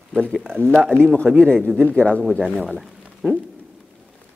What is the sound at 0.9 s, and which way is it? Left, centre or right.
Speech, right.